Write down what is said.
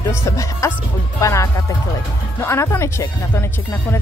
Do sebe aspoň panáka tequily. No a na taneček nakonec.